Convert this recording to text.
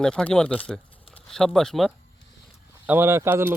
মানে ফাঁকি মারতেছে। সাব্বাস মা, আমার আর কাজের লোক।